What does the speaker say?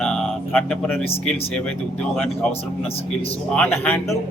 Contemporary skills ఏవైతే ఉద్యోగానికి అవసరం ఉన్న skills on hand.